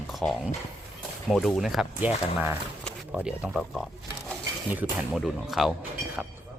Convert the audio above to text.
ของ โมดูลนะครับ แยกกันมาเพราะเดี๋ยวต้องประกอบ นี่คือแผ่นโมดูลของเขานะครับ